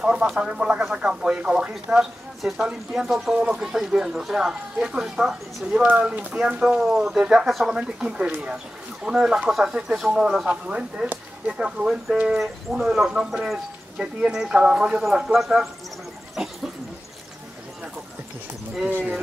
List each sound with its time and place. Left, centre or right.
0.0 s speech: centre
5.8 s speech: centre
10.4 s speech: centre